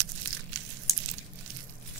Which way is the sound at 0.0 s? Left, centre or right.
Right.